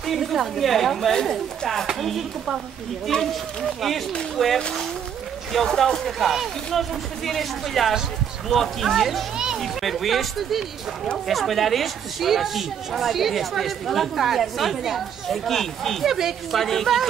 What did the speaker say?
Temos o pinheiro manso, que está aqui, e temos este puerco, que é o tal carrasco. E o que nós vamos fazer é espalhar bloquinhas. E primeiro este. Quer espalhar este? Olha aqui. Este aqui. Sim. Aqui, aqui. Espalhem aqui.